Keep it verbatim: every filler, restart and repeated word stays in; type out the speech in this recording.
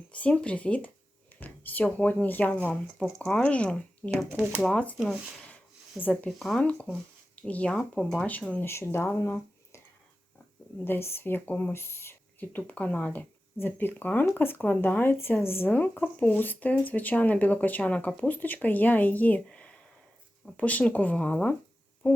Всім привіт! Сьогодні я вам покажу, яку класну запіканку я побачила нещодавно десь в якомусь YouTube каналі. Запіканка складається з капусти, звичайна білокочанна капусточка, я її пошинкувала.